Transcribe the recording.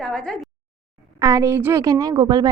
যাওয়া যাক। আর এই যে এখানে গোপাল।